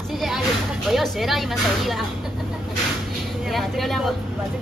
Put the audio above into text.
谢谢阿姨，我又学到一门手艺了啊！你看漂亮不？